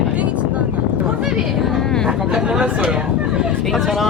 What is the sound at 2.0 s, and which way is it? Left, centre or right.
Speech, centre.